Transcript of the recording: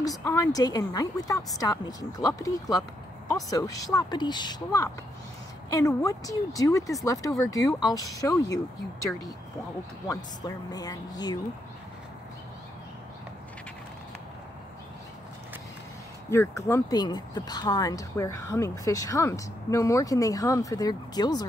On day and night without stop, making gluppity glup, also schloppity schlop. And what do you do with this leftover goo? I'll show you, you dirty old Once-ler man, you. You're glumping the pond where humming fish hummed. No more can they hum, for their gills are